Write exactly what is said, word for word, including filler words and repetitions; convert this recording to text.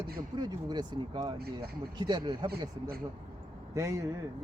좀 뿌려주고 그랬으니까 이제 한번 기대를 해보겠습니다. 그래서 내일.